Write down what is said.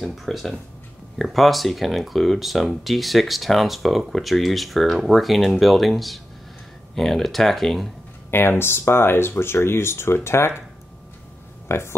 In prison. Your posse can include some D6 townsfolk, which are used for working in buildings and attacking, and spies, which are used to attack by